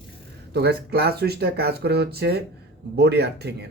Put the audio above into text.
তো guys, clutch সুইচটা কাজ করে হচ্ছে বডি আর্থিংয়ের।